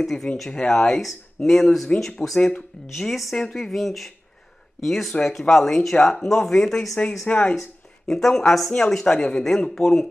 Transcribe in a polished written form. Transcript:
R$ 120 menos 20% de 120. Isso é equivalente a R$ 96. Então, assim ela estaria vendendo por um